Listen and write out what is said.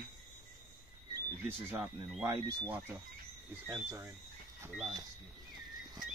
This is happening, why this water is entering the landscape.